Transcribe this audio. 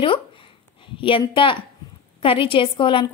మీరు ఎంత కర్రీ చేసుకోవాలనుకుంటున్నారో.